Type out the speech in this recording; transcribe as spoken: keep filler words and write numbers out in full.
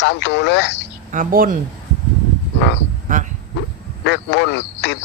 สามตัวเลย อ่ะบน อืม อ่ะ เลขบนติด